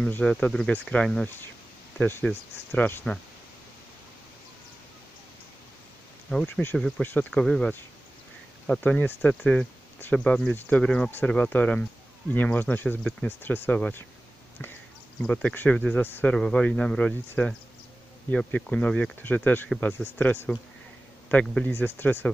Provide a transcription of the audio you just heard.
Że ta druga skrajność też jest straszna. Nauczmy się wypośrodkowywać, a to niestety trzeba być dobrym obserwatorem i nie można się zbytnio stresować, bo te krzywdy zaserwowali nam rodzice i opiekunowie, którzy też chyba ze stresu tak byli zestresowani.